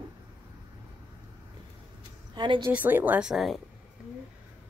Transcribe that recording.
How did you sleep last night?